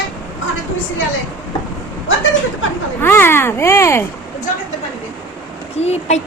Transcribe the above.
ওখানে দুই সিরিয়ালে ওদের তো পানি পাবে। হ্যাঁ রে। জগেতে পানি দে। কি।